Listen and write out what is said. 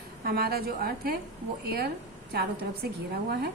हमारा जो अर्थ है वो एयर चारों तरफ से घिरा हुआ है।